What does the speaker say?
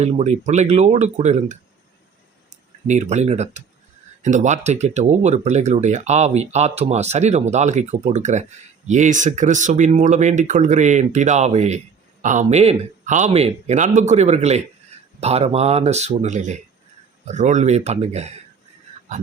உம்முடைய பிள்ளைகளோடு கூட இருந்து நீர் வழிநடத்தும். இந்த வார்த்தை கேட்ட ஒவ்வொரு பிள்ளைகளுடைய ஆவி, ஆத்துமா, சரீரம் முதால்கைக்கு கொடுக்கிற இயேசு கிறிஸ்துவின் மூலம் வேண்டிக் கொள்கிறேன் பிதாவே, ஆமேன், ஆமேன். என் அன்புக்குரியவர்களே, பாரமான சூழ்நிலையிலே ரோல்வே பண்ணுங்க.